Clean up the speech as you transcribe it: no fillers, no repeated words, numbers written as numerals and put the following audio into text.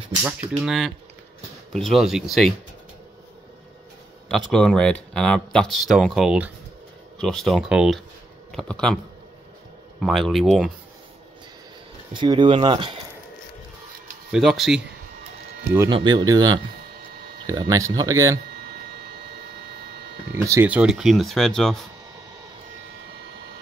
Ratchet doing that, but as well as you can see, that's glowing red, and that's stone cold. So stone cold, top of the clamp, mildly warm. If you were doing that with oxy, you would not be able to do that. Let's get that nice and hot again. You can see it's already cleaned the threads off.